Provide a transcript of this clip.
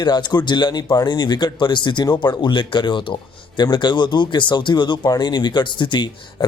રાજકોટ જિલ્લાની પાણીની વિકટ પરિસ્થિતિનો પણ ઉલ્લેખ કર્યો હતો. તેમણે કહ્યું હતું કે સૌથી વધુ પાણીની વિકટ સ્થિતિ.